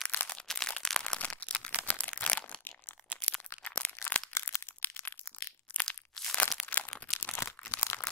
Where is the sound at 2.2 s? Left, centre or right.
Left.